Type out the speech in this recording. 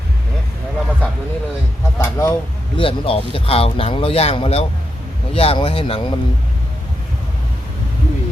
เนี่ยแล้วเรามาสับตัวนี้เลย ถ้าตัดแล้วเลือดมันออกมันจะคาวหนังเราย่างมาแล้ว เราย่างไว้ให้หนังมัน ยุ่ย